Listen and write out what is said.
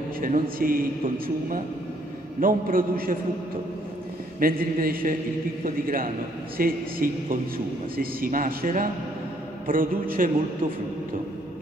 Cioè non si consuma, non produce frutto, mentre invece il chicco di grano, se si consuma, se si macera, produce molto frutto.